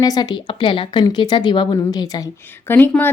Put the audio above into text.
करण्यासाठी आपल्याला कणकेचा दिवा बनवून घ्यायचा आहे. कणिक.